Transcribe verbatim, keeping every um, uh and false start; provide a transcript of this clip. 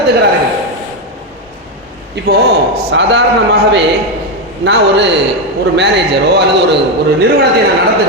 நடத்துகிறார்கள். இப்போ சாதாரணமாகவே நான் ஒரு ஒரு மேனேஜரோ அல்லது ஒரு ஒரு நிறுவனத்தை நான் நடத்துகிறேன்.